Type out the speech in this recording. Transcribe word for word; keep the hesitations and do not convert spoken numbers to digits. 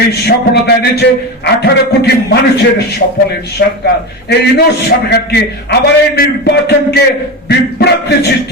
এই সফলতা এনেছে আঠারো কোটি মানুষের সফলের সরকার। এই ইউনূস সরকারকে আবার এই নির্বাচনকে বিভ্রান্তি সৃষ্টি।